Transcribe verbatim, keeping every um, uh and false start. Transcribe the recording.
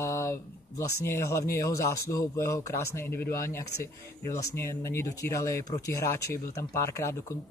Vlastně hlavně jeho zásluhou po jeho krásné individuální akci, kdy vlastně na něj dotírali protihráči, byl tam párkrát dokon,